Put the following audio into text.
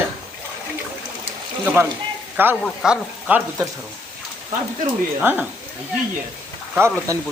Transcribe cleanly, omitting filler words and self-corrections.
இங்கே பாருங்க, car car car பித்தர் sir. Car பித்தர் முடியாது. ஆ. ஐயே. காரில் தண்ணி.